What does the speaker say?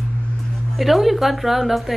It only got round after.